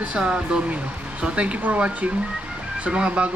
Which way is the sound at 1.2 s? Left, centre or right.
Right.